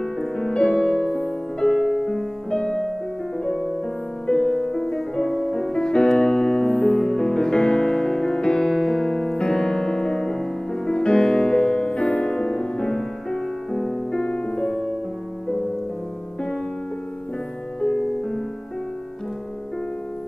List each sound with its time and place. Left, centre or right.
0.0 s music: centre
4.3 s music: centre
5.9 s music: left; by 14.0 s centre
14.1 s music: centre
14.7 s music: centre
17.8 s music: centre